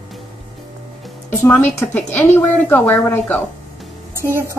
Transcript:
If Mommy could pick anywhere to go, where would I go? To the